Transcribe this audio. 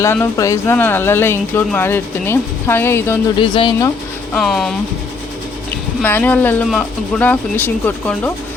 ಎಲ್ಲನೂ ಪ್ರೈಸ್ನ ನಾನು ಅಲ್ಲಲ್ಲೇ ಇನ್ಕ್ಲೂಡ್ ಮಾಡಿರ್ತೀನಿ. ಹಾಗೆ ಇದೊಂದು ಡಿಸೈನು ಮ್ಯಾನ್ಯುವಲಲ್ಲೂ ಕೂಡ ಫಿನಿಶಿಂಗ್ ಕೊಟ್ಕೊಂಡು.